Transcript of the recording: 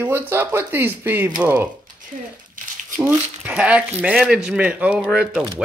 What's up with these people? Who's pack management over at the